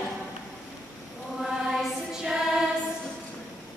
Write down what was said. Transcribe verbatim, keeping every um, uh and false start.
Oh, I suggest.